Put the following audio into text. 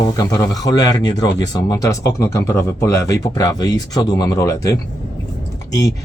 Kamperowe cholernie drogie są. Mam teraz okno kamperowe po lewej, po prawej i z przodu mam rolety. I